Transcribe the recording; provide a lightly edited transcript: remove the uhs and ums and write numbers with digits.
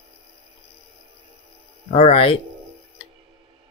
Alright.